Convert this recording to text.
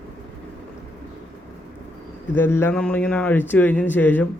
ഇതെല്ലാം നമ്മളിങ്ങനെ അഴിച്ചു കഴിഞ്ഞതിന് ശേഷം.